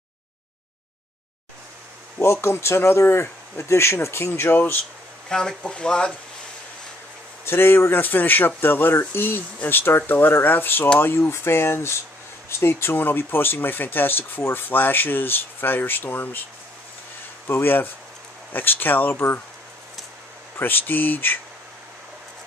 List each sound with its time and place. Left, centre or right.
2.1 s speech: left
4.3 s speech: left
5.3 s speech: centre
7.4 s speech: left
17.5 s speech: left
20.5 s speech: left